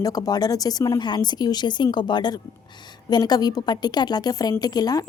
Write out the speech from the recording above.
ఒక బార్డర్ వచ్చేసి మనం హ్యాండ్స్కి యూజ్ చేసి ఇంకో బార్డర్ వెనక వీపు పట్టికి అట్లాగే ఫ్రంట్కి ఇలా.